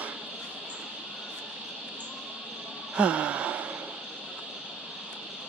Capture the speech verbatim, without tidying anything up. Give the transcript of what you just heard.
はあ。